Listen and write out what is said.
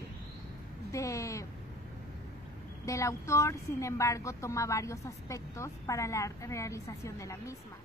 Del autor, sin embargo, toma varios aspectos para la realización de la misma.